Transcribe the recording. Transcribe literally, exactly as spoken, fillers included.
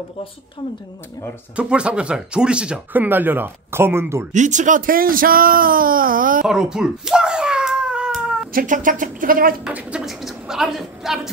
뭐가 숯 하면 되는 거 아니야? 알았어. 투뿔 삼겹살 조리 시작. 흩날려라 검은 돌. 이츠가 텐션. 바로 불.